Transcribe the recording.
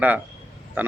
తన.